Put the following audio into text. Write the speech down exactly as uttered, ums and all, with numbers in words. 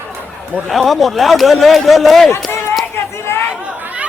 หมดแล้วครับหมดแล้วเดินเลยเดินเลย